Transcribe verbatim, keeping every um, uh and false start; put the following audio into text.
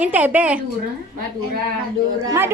N T B. Madura. Madura. Madura.